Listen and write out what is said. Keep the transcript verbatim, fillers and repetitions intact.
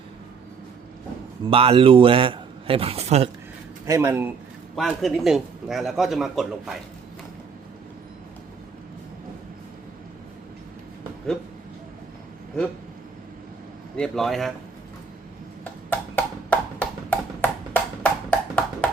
บานรูนะฮะให้มันเฟิกให้มันกว้างขึ้นนิดนึงนะแล้วก็จะมากดลงไป ฮึบ ฮึบ เรียบร้อยฮะ